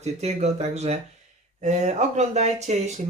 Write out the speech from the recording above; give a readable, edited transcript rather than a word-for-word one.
Titiego, także oglądajcie, jeśli